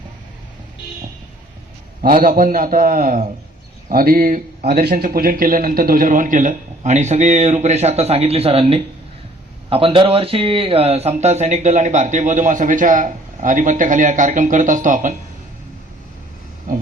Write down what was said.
आज आपण आता आधी आदर्शांचं पूजन केलं, नंतर ध्वजारोहण केलं आणि सगळी रूपरेषा आता सांगितली सरांनी. आपण दरवर्षी समता सैनिक दल आणि भारतीय बौद्ध महासभेच्या आधिपत्याखाली हा कार्यक्रम करत असतो आपण.